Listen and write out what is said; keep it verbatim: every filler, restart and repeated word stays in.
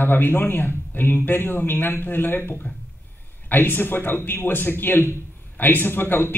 Babilonia, el imperio dominante de la época. Ahí se fue cautivo Ezequiel, ahí se fue cautivo.